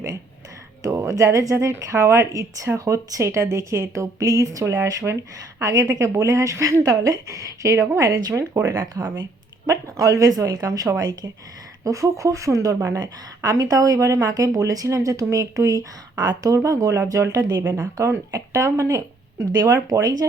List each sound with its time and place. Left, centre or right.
0.8 s speech: right
9.6 s speech: right
11.0 s speech: right
11.8 s speech: right
16.6 s speech: right
17.6 s speech: right
17.9 s speech: right
20.0 s speech: right